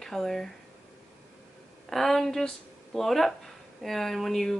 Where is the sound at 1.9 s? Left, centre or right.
Centre.